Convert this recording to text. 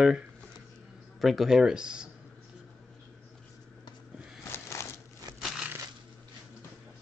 Franco Harris.